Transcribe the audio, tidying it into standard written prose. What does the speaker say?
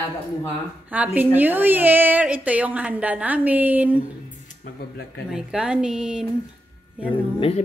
Mo ha? Happy New Year! Ito yung handa namin. Magbablog ka na. May kanin. Yan o.